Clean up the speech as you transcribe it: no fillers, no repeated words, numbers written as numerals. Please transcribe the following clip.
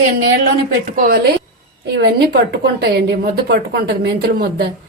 నీళ్ళలోనే పెట్టుకోవాలి. ఇవన్నీ పట్టుకుంటాయండి, ముద్ద పట్టుకుంటుంది మెంతుల ముద్ద.